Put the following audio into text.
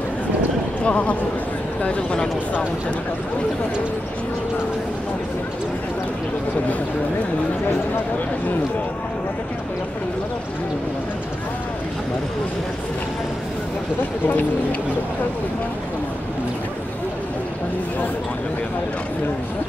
ああ、大丈夫かな、あのおっさん、本当に。そう、昔はね、うん。